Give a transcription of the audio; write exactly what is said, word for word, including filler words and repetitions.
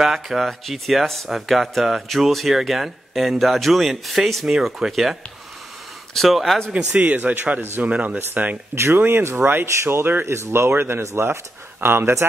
Back, uh, G T S. I've got uh, Jules here again. And uh, Julian, face me real quick, yeah? So as we can see, as I try to zoom in on this thing, Julian's right shoulder is lower than his left. Um, that's